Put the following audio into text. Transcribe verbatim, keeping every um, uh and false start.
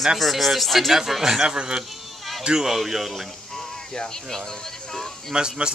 Never heard. I never. I never heard duo yodeling. Yeah. Must must.